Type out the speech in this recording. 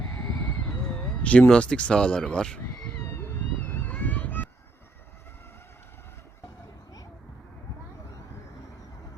Jimnastik sahaları var.